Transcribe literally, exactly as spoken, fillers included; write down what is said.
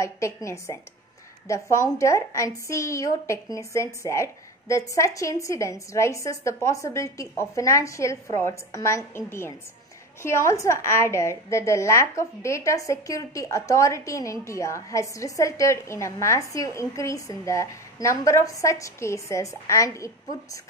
By Technicent. The founder and C E O Technicent said that such incidents raises the possibility of financial frauds among Indians. He also added that the lack of data security authority in India has resulted in a massive increase in the number of such cases, and it puts